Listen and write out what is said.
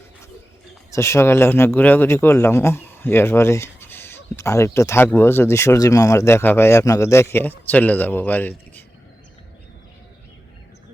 তো সকালে অনেক ঘোরাঘুরি করলাম, এরপরে আর একটু থাকবো, যদি সূর্যি মামার দেখা পাই আপনাকে দেখে চলে যাব বাড়ির দিকে।